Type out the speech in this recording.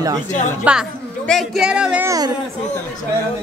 Va, te quiero ver.